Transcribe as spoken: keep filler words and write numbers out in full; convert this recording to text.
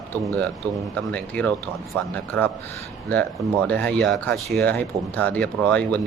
ตรงเหงือกตรงตำแหน่งที่เราถอนฟันนะครับ และคุณหมอได้ให้ยาฆ่าเชื้อให้ผมทาเรียบร้อยวัน